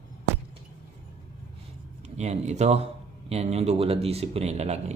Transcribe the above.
Yan, ito. Yan yung double adhesive ko na ilalagay.